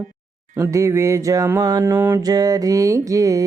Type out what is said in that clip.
ದಿವಿಜ ಮನುಜರಿಗೆ.